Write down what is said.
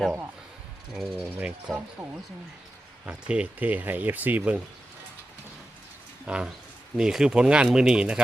ก โอ้ แมงกอก สองตัวใช่ไหม เทให้เอฟซีเบิ่ง นี่คือผลงานมื้อนี้นะครั